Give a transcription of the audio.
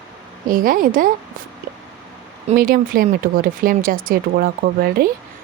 ಈಗ ಇದು medium flame ಇಟ್ಕೋರಿ, flame ಜಾಸ್ತಿ ಇಟ್ಕೊಳಕ್ಕೆ ಹೋಗ್ಬೇಡ್ರಿ.